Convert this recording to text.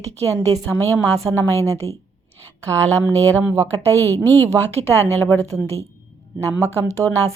అందే సమయం ఆసన్నమైనది. కాలం నేరం ఒకటై నీ వాకిట నిలబడుతుంది. నమ్మకంతో నా.